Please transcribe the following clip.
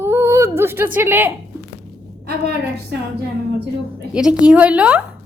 দুষ্ট ছেলে। আবার আসছে আমার জানামাজের উপরে। এটা কি হইলো?